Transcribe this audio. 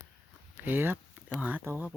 โอเคครับ เดี๋ยวหาต่อครับ